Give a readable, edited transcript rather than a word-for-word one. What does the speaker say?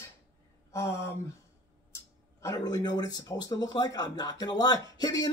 I don't really know what it's supposed to look like. I'm not going to lie. Hit me in